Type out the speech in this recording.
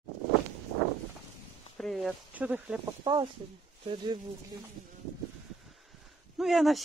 Привет. Что ты хлеб покупала сегодня? То я две булки. Ну, я на